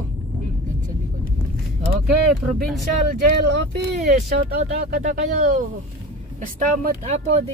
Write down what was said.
Okay, Provincial Jail Office. Shout out kada kayo. Kastamat apo.